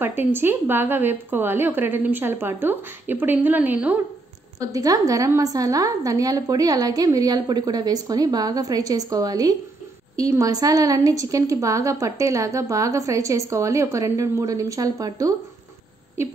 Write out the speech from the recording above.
పట్టించి బాగా వేపుకోవాలి ఒక 2 నిమిషాల పాటు. ఇప్పుడు ఇందులో నేను కొద్దిగా గరం మసాలా, ధనియాల పొడి, అలాగే మిరియాల పొడి కూడా వేసుకొని బాగా ఫ్రై చేసుకోవాలి. ఈ మసాలాలన్నీ చికెన్కి బాగా పట్టేలాగా బాగా ఫ్రై చేసుకోవాలి ఒక 2-3 నిమిషాల పాటు.